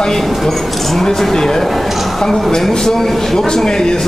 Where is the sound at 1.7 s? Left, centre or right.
Centre.